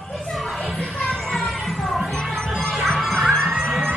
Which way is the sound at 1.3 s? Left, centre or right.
Centre.